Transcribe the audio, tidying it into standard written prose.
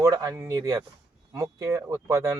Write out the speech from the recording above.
आणि निर्यात. मुख्य उत्पादन.